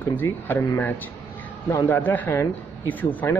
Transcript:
Frequency are in match. Now on the other hand, if you find a